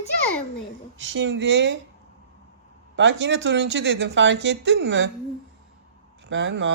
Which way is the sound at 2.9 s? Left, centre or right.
Right.